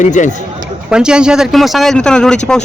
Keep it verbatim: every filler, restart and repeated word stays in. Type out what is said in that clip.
पंच्याऐंशी. पंच्याऐंशी हजार किंमत सांगायची मित्रांनो जोडीची. पाहू.